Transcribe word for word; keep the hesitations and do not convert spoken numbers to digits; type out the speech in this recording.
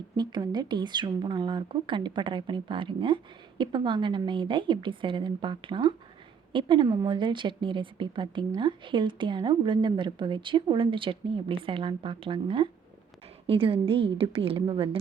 சட்னிக்கு வந்து டேஸ்ட் ரொம்ப நல்லாயிருக்கும். கண்டிப்பாக ட்ரை பண்ணி பாருங்கள். இப்போ வாங்க நம்ம இதை எப்படி செய்கிறதுன்னு பார்க்கலாம். இப்போ நம்ம முதல் சட்னி ரெசிபி பார்த்திங்கன்னா ஹெல்த்தியான உளுந்தம்பருப்பு வச்சு உளுந்து சட்னி எப்படி செய்யலான்னு பார்க்கலாங்க. இது வந்து இடுப்பு எலும்பு வந்து.